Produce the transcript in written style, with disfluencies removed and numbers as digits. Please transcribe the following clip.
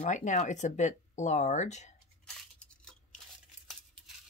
Right now it's a bit large.